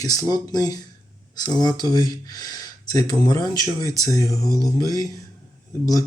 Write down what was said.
Кислотний, салатовий, цей помаранчевий, цей голубий.